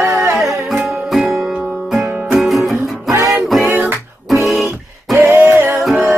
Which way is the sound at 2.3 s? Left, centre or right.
Centre.